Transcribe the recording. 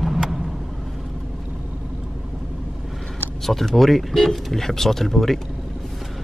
صوت البوري، اللي يحب صوت البوري.